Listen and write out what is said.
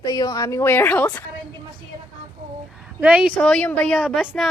Ito yung aming warehouse. Para hindi masira ka ako. Guys, oh, yung bayabas na.